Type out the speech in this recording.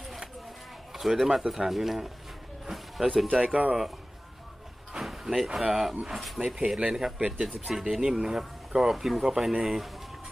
สวยได้มาตรฐานด้วยนะฮะ ใครสนใจก็ ในเพจเลยนะครับเพจ 74 เดนิมนะครับ ก็พิมพ์เข้าไปใน